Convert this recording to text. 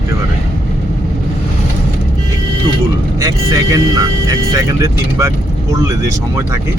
পারে। একটু ভুল, এক সেকেন্ড না, এক সেকেন্ডে তিন ভাগ করলে যে সময় থাকে।